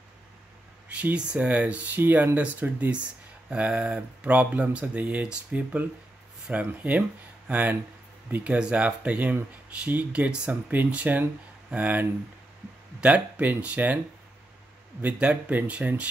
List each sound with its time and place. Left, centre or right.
0.8 s speech: centre
15.0 s speech: right